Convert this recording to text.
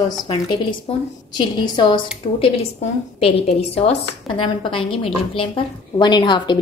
Sauce 1 tablespoon, chilli sauce 2 tablespoon, peri peri sauce. 15 minute पकाएंगे medium flame पर। 1.5 table.